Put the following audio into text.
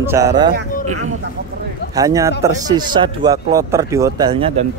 Cara hanya tersisa dua kloter di hotelnya dan.